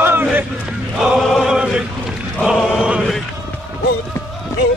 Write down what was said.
Army, army, army. 1, 2.